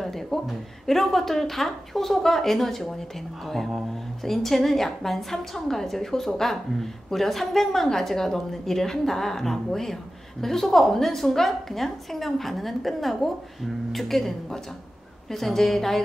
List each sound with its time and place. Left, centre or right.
0.0 s a woman's voice: centre